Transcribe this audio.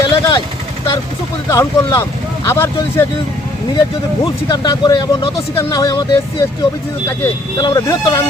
এলাকায় তার কুশপুত্তলিকা দাহন করলাম। আবার যদি সে নিজের যদি ভুল স্বীকার না করে এবং নত স্বীকার না হয় আমাদের এসসি এসটি ওবিসির কাছে, তাহলে আমরা বৃহত্তর।